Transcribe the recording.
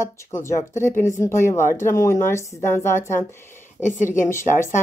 Çıkılacaktır. Hepinizin payı vardır ama onlar sizden zaten esirgemişler.